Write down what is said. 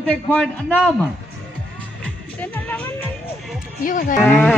Titik poin 6. Iya, Kakak.